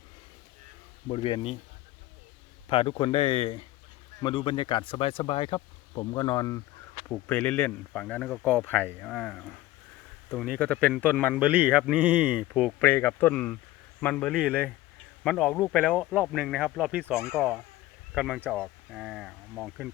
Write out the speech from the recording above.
บริเวณนี้ พาทุกคนได้ มาดูบรรยากาศสบายๆครับ ผมก็นอนผูกเปลเล่นๆ ฝั่งด้านนั้นก็กอไผ่ ตรงนี้ก็จะเป็นต้นมันเบอรี่ครับนี่ผูกเปลกับต้นมันเบอรี่เลย มันออกลูกไปแล้วรอบหนึ่งนะครับ รอบที่สองก็ กำลังจะออก มองขึ้น